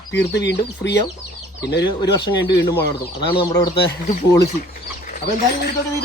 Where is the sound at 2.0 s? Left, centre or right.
Centre.